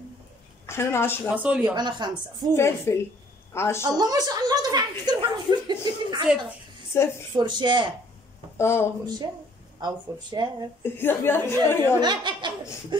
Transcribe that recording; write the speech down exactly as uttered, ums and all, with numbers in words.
حنان عشرة. فاصوليا. أنا خمسة. فول. فلفل عشرة. الله ما شاء الله، ده في كتير. صفر. صفر. فرشاه. آه. فرشاه أو فرشاه. طب يلا يلا.